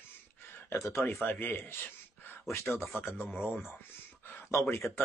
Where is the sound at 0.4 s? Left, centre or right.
Left.